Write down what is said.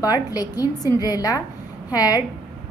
But लेकिन, Cinderella had.